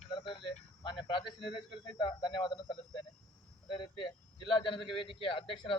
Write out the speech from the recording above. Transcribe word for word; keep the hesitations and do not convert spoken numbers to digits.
ಸಂದರ್ಭದಲ್ಲಿ ಮಾನ್ಯ ಪ್ರಾದೇಶಿಕ ನಿರ್ದೇಶಕರು ಸಹಿತ ಧನ್ಯವಾದವನ್ನು ಸಲ್ಲಿಸ್ತೇನೆ. ಅದೇ ರೀತಿ ಜಿಲ್ಲಾ ಜನಸಂಖ್ಯೆ ವೇದಿಕೆಯ ಅಧ್ಯಕ್ಷರಾದ.